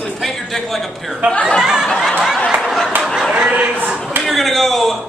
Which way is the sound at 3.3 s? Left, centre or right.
Right.